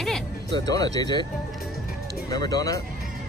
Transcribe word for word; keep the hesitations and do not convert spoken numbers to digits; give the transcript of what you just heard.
It's a donut, J J. Remember donut?